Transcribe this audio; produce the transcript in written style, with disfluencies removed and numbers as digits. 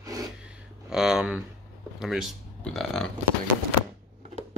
Let me just put that down for a second.